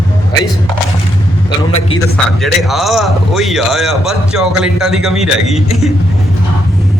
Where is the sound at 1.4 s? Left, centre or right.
Centre.